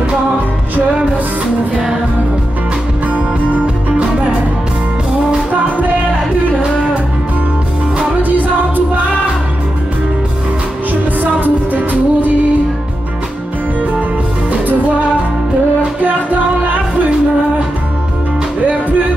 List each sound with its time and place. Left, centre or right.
11.3 s music: right
16.0 s music: right
18.7 s music: right